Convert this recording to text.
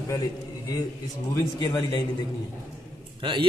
पहले ये इस मूविंग स्केल वाली लाइन देखनी है। हाँ, ये।